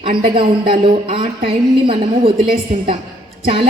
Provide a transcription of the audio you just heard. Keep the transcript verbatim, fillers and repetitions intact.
అండగా ఉండాలో ఆ టైంని మనము వదిలేస్తుంటాం చాలా.